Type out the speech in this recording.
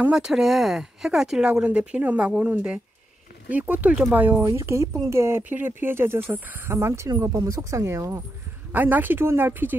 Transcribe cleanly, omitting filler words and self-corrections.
장마철에 해가 질라고 그러는데 비는 막 오는데 이 꽃들 좀 봐요. 이렇게 이쁜 게 비에 젖어서 다 망치는 거 보면 속상해요. 아니 날씨 좋은 날 피지.